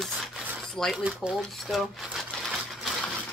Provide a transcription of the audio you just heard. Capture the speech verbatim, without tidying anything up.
Slightly cold still.